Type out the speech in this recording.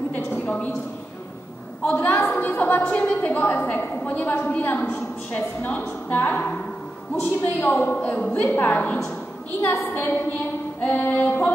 Płyteczki robić. Od razu nie zobaczymy tego efektu, ponieważ glina musi przeschnąć, tak? Musimy ją wypalić i następnie.